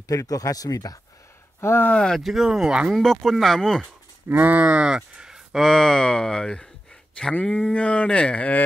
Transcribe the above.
될 것 같습니다. 아, 지금 왕벚꽃나무, 작년에